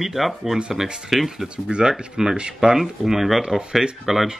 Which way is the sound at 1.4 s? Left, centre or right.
Right.